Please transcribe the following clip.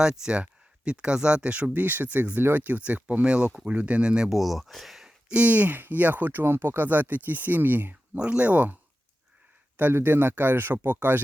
Підказати, щоб більше цих зльотів, цих помилок у людини не було. І я хочу вам показати ті сім'ї. Можливо, та людина каже, що покаже.